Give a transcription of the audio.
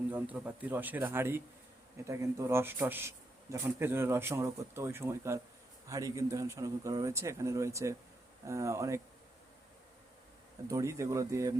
যন্ত্রপাতি, রসের হাঁড়ি, এটা কিন্তু রস টস যখন খেজুরের রস সংগ্রহ করতো ওই সময়কার হাঁড়ি কিন্তু এখানে সংরক্ষণ করা রয়েছে। এখানে রয়েছে অনেক দড়ি যেগুলো দিয়ে।